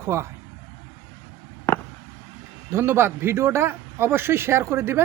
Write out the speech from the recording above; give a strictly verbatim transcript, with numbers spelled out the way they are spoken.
খোয়া হয়। ধন্যবাদ। ভিডিওটা অবশ্যই শেয়ার করে দিবেন।